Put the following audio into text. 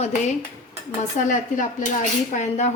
मध्ये मसाल्यातील आपल्याला आधी पहिल्यांदा.